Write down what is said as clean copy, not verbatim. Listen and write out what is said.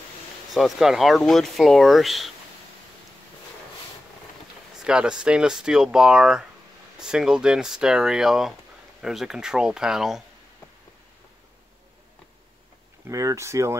So it's got hardwood floors. It's got a stainless steel bar, single DIN stereo. There's a control panel. Mirrored ceiling.